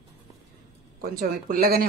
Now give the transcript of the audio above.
కొంచెం పుల్లగానే.